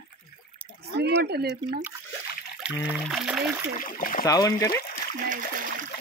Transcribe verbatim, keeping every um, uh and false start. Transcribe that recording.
मोठे आहेत ना. हम्म. आणि लईच आहेत. सावन करे. नाही.